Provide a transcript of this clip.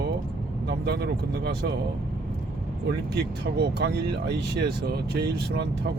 남단으로 건너가서 올림픽 타고 강일 IC에서 제1순환 타고.